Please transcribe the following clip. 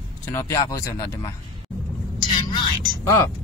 ကျွန်တော်ပြဖို့ဆိုတော့ဒီမှာ Turn right. ဟော။